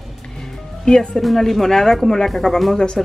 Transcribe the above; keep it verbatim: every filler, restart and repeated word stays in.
Y hacer una limonada como la que acabamos de hacer.